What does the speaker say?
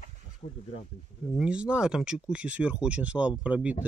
Сколько грамм ты не смотрел? Не знаю, там чекухи сверху очень слабо пробиты.